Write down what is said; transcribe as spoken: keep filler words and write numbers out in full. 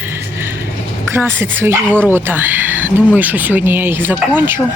Красить свої ворота. Думаю, що сьогодні я їх закончу.